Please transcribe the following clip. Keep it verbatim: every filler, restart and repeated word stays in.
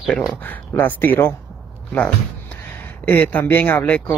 Pero las tiró. Las, eh, también hablé con